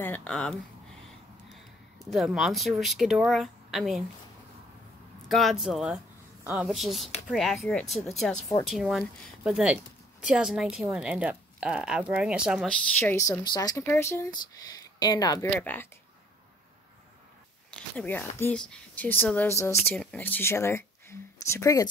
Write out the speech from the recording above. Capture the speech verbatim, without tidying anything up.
Then, um, the Monster versus. Ghidorah, I mean, Godzilla, uh, which is pretty accurate to the two thousand fourteen one, but the two thousand nineteen one ended up uh, outgrowing it, so I'm going to show you some size comparisons, and I'll be right back. There we go. These two, so those, those two next to each other. It's a pretty good